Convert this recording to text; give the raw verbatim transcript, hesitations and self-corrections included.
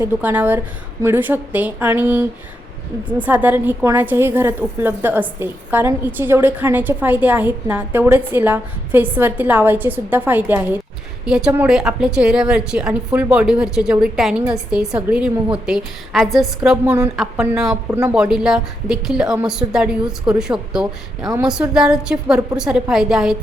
दुकानावर मिळू शकते आणि साधारण ही कोणाच्याही घरात उपलब्ध असते, कारण हिचे जेवढे खाण्याचे फायदे आहेत ना, तेवढेच याला फेसवरती लावायचे सुद्धा फायदे आहेत. याच्यामुळे आपल्या चेहऱ्यावरची आणि फुल बॉडीवरची जेवढी टॅनिंग असते सगळी रिमूव्ह होते. As a scrub म्हणून आपण पूर्ण बॉडीला देखील मसूर डाळ यूज करू शकतो. मसूर डाळचे भरपूर सारे फायदे आहेत.